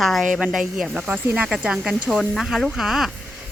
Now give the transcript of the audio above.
บันไดเหยียบแล้วก็ซี่หน้ากระจังกันชนนะคะ ลูกค้า